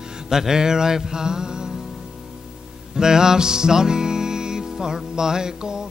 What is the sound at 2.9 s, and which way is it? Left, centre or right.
Music, right.